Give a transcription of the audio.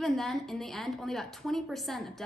Even then, in the end, only about 20% of